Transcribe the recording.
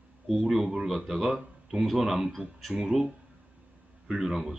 고구려 오부를 갖다가 동서남북 중으로 분류를 한 거죠.